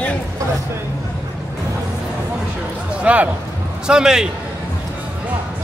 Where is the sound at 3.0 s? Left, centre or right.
Centre.